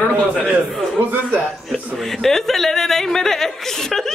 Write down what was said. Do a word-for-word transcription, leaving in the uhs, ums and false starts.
Don't know who that is. Whose is that? It's Selena and I made it extra.